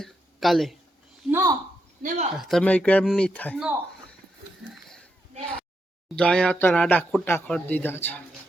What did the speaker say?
કાલે. નો. તમે કહો એમ નહીં થાય. નો. જો અહીંયા હતા આડા ખૂટા કરી દીધા છે.